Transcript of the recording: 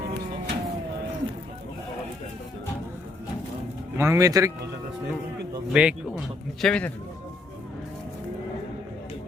Buning metri bek necha metr?